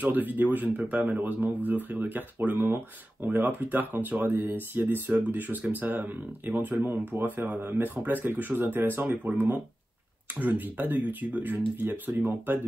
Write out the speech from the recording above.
Genre de vidéo, je ne peux pas malheureusement vous offrir de cartes pour le moment. On verra plus tard quand il y aura s'il y a des subs ou des choses comme ça, éventuellement on pourra mettre en place quelque chose d'intéressant, mais pour le moment, je ne vis pas de YouTube, je ne vis absolument pas de